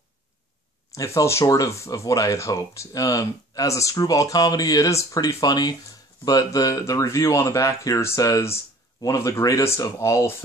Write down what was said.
It fell short of what I had hoped. As a screwball comedy, it is pretty funny, but the review on the back here says, one of the greatest of all